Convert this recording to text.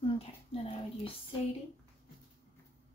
Okay, then I would use Sadie.